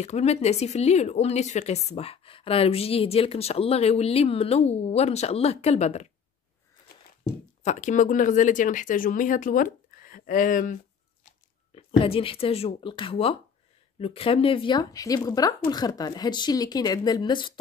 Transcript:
قبل ما تنعسي في الليل ومني تفيقي الصباح، راه الوجيه ديالك ان شاء الله غيولي منور ان شاء الله كالبدر. فكما قلنا غزالاتي غنحتاجو ميهات الورد، غادي نحتاجو القهوة، le crème Nivea، الحليب غبرة والخرطال. هادشي اللي كاين عندنا البنات في.